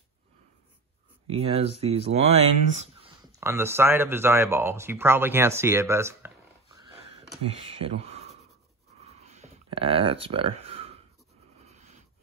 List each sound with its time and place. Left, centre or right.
1.2 s speech: centre
3.3 s speech: centre
7.5 s speech: centre
9.0 s a sound: right